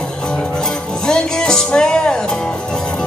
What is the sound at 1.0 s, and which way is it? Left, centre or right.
Music, centre.